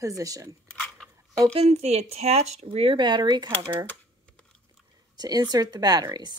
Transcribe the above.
Position. Open the attached rear battery cover to insert the batteries.